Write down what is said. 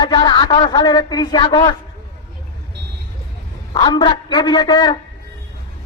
2018 সালের 30শে আগস্ট আমরা ক্যাবিনেটের।